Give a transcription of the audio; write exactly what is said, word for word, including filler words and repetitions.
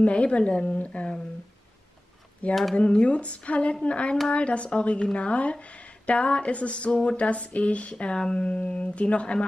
Maybelline, ähm, ja, The Nudes Paletten einmal, das Original. Da ist es so, dass ich ähm, die noch einmal